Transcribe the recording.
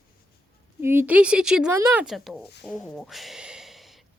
2012. Ого.